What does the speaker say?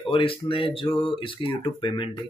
और इसने जो इसकी यूट्यूब पेमेंट है।